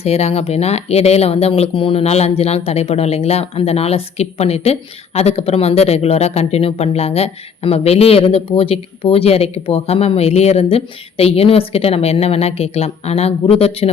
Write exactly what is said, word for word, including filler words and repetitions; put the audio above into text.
செய்கிறாங்க அப்படின்னா இடையில வந்து அவங்களுக்கு மூணு நாள் அஞ்சு நாள் தடைப்படும் இல்லைங்களா? அந்த நாளை ஸ்கிப் பண்ணிவிட்டு அதுக்கப்புறம் வந்து ரெகுலராக கண்டினியூ பண்ணலாங்க. நம்ம வெளியே இருந்து பூஜை பூஜை அறைக்கு போகாமல் நம்ம வெளியே இருந்து இந்த யூனிவர்ஸ் கிட்ட நம்ம என்ன வேணால் கேட்கலாம். ஆனால் குருதட்சிணை.